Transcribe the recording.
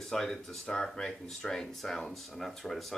Decided to start making strange sounds, and that's where I decided.